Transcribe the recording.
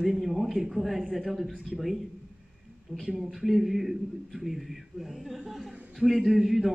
Mimran, qui est le co-réalisateur de Tout ce qui brille. Donc ils m'ont tous les deux vus dans